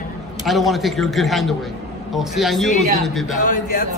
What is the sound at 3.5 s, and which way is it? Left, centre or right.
Speech, left.